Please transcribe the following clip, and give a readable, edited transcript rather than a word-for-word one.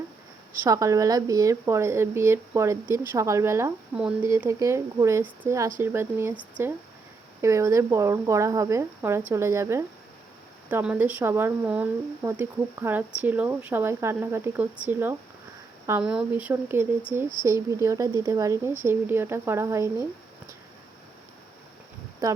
সকালবেলা বিয়ের পরের দিন সকালবেলা মন্দিরে থেকে ঘুরে এসছে, আশীর্বাদ নিয়ে এসছে। এবার ওদের বরণ করা হবে, ওরা চলে যাবে। তো আমাদের সবার মন মতি খুব খারাপ ছিল, সবাই কান্নাকাটি করছিল, আমিও ভীষণ কেঁদেছি। সেই ভিডিওটা দিতে পারিনি, সেই ভিডিওটা করা হয়নি। তো।